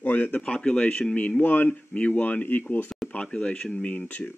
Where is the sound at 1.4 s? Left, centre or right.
Left.